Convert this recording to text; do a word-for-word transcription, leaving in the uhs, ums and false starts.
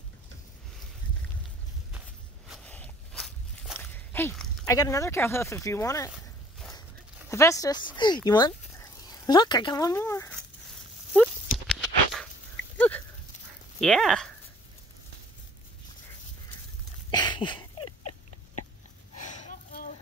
Hey, I got another cow hoof if you want it. Hephaestus, you want? Look, I got one more. Whoop. Look. Yeah.